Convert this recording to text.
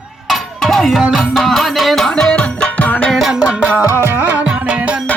நானே நானே நானே நன்னா நானே.